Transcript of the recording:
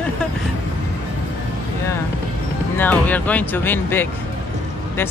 Yeah. No, we are going to win big.